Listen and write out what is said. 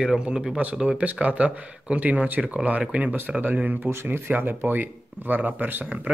Da un punto più basso dove è pescata continua a circolare, quindi basterà dargli un impulso iniziale e poi varrà per sempre.